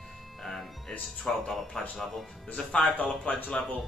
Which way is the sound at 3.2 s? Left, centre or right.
Left.